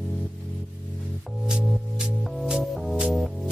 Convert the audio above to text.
(no speech)